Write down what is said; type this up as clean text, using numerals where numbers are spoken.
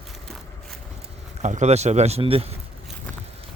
Arkadaşlar ben şimdi